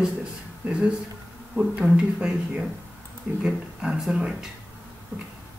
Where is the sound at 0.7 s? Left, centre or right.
Centre.